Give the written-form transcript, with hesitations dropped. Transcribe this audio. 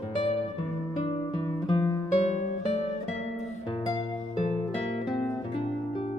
(no speech)